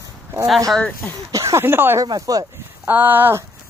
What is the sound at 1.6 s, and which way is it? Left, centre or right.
Speech, right.